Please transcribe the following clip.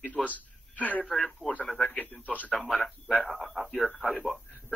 It was very, very important that I get in touch with a man of your caliber.